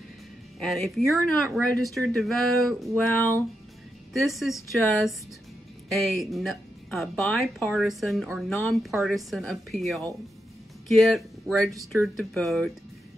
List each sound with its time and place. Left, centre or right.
0.6 s speech: centre
11.7 s speech: centre
12.2 s speech: centre